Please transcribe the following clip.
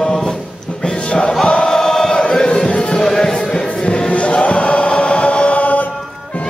We shall always live to expectation.